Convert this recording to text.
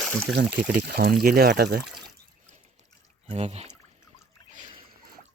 तिथून खेकडी खाऊन गेले वाटत. हे बघा.